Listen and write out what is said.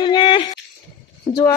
Nyei nzuonx.